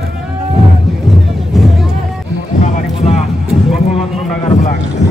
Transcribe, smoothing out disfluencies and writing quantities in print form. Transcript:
Baripada, Gopabandhu Nagar block.